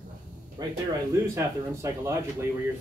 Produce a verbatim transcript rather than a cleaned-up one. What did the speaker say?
Right there, I lose half the room psychologically where you're